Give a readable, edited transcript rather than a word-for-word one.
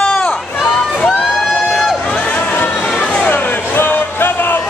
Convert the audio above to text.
Come on.